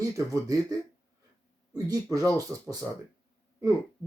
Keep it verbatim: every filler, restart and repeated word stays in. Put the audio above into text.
Вмієте водити, йдіть, пожалуйста, з посади. Ну,